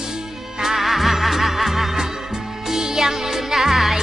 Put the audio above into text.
ตาย พี่ยังลืมได้